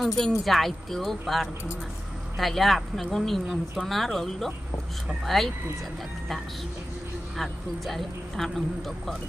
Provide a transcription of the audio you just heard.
দিন যাইতেও পারবো না। তাহলে আপনাকে নিমন্ত্রণ রইল, সবাই পূজা দেখতে আসবে আর পূজায় আনন্দ করবে।